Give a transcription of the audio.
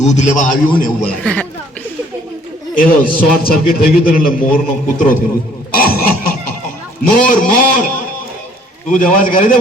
દૂધ લેવા આવ્યું હોય ને એવું લાગે. એ તો શોર્ટ સર્કિટ થઈ ગયું હતું ને એટલે મોરનો કૂતરો થઈ ગયો. મોર મોર. તું જ અવાજ કરી દે.